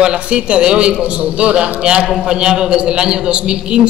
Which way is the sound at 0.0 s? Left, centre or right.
Right.